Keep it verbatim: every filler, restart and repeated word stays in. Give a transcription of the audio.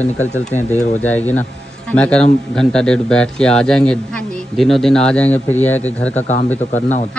निकल चलते हैं, देर हो जाएगी ना। मैं कह रहा हूँ घंटा डेढ़ बैठ के आ जाएंगे, हाँ जी। दिनों दिन आ जाएंगे। फिर यह है कि घर का काम भी तो करना होता है।